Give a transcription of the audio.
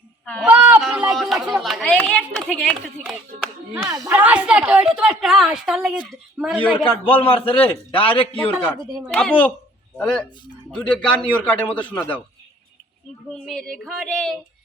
বাপ রে, লাগছে লাগছে। এই একটা থেকে, একটা থেকে, একটা থেকে। ক্রাশ দেখো, এটা তোমার ক্রাশ, তার লাগে মারা। Your কাট বল মারছে রে, ডাইরেক্ট your কাট। আপু, তাহলে দুটো গান ইউর কাটের মতো শোনা দাও। ঘুমের ঘরে।